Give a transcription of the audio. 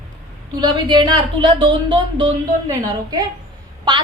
तुला मी देणार, तुला दोन दोन दोन दोन देणार. ओके. पाच.